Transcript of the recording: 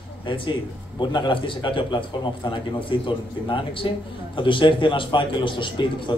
Έτσι, μπορεί να γραφτεί σε κάποια πλατφόρμα που θα ανακοινωθεί την άνοιξη. Θα τους έρθει ένας φάκελος στο σπίτι που θα